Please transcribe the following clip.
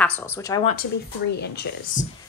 Tassels, which I want to be 3 inches.